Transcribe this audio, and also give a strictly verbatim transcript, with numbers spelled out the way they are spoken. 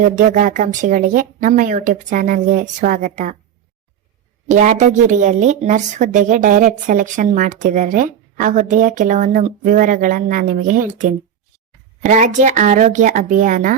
ಉದ್ಯೋಗಾಕಾಂಕ್ಷಿಗಳಿಗೆ ನಮ್ಮ ಯೂಟ್ಯೂಬ್ ಚಾನಲ್ಗೆ ಸ್ವಾಗತ. ಯಾದಗಿರಿಯಲ್ಲಿ ನರ್ಸ್ ಹುದ್ದೆಗೆ ಡೈರೆಕ್ಟ್ ಸೆಲೆಕ್ಷನ್ ಮಾಡ್ತಿದ್ದಾರೆ. ಆ ಹುದ್ದೆಯ ಕೆಲವೊಂದು ವಿವರಗಳನ್ನು ನಾನು ನಿಮಗೆ ಹೇಳ್ತೀನಿ. ರಾಜ್ಯ ಆರೋಗ್ಯ ಅಭಿಯಾನ.